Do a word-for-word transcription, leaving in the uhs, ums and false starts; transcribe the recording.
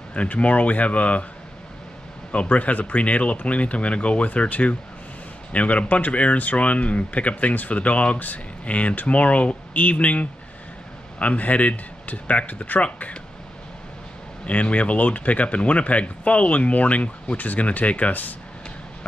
And tomorrow we have a, well, Britt has a prenatal appointment I'm gonna go with her to. And we've got a bunch of errands to run and pick up things for the dogs. And tomorrow evening, I'm headed to, back to the truck. And we have a load to pick up in Winnipeg the following morning, which is gonna take us